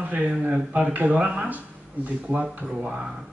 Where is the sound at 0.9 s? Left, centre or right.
Right.